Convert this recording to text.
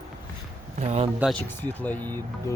Датчик світла і.